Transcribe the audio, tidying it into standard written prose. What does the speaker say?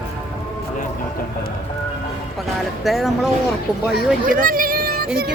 ചെറുപ്പകാലത്തെ നമ്മൾ ഓർക്കുമ്പോൾ അയ്യോ എനിക്ക്.